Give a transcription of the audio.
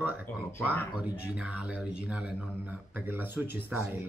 Eccolo qua, originale, originale, non perché lassù ci sta il.